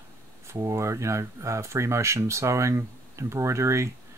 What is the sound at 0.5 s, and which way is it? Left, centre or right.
Speech, right.